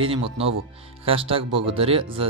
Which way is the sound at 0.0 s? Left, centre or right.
Centre.